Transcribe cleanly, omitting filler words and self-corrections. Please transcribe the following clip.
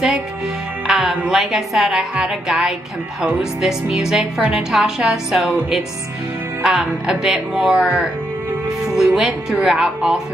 Like I said, I had a guy compose this music for Natasha, so it's a bit more fluent throughout all